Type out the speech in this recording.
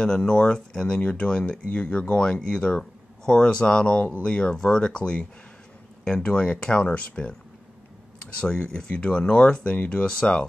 A north, and then you're going either horizontally or vertically and doing a counter spin. So if you do a north, then you do a south.